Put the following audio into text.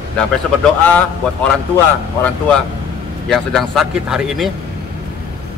Dan Pastor berdoa buat orang tua yang sedang sakit hari ini.